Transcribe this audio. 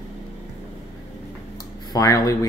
Finally, we